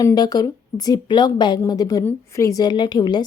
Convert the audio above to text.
थंड करून झिपलॉक बॅगमध्ये भरून फ्रीजरला ठेवल्यास.